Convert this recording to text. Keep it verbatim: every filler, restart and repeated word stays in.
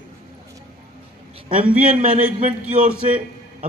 MVN management की ओर से।